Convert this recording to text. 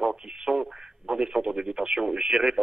Qui sont dans des centres de détention gérés par